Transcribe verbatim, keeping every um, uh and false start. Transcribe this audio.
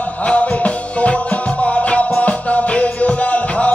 Habe Tona pada pada Bebio dan.